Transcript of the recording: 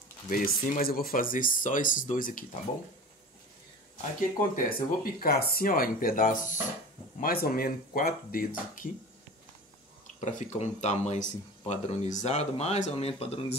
Veio assim, mas eu vou fazer só esses dois aqui, tá bom? Aí o que acontece? Eu vou picar assim, ó, em pedaços, mais ou menos 4 dedos aqui, pra ficar um tamanho assim padronizado, mais ou menos padronizado.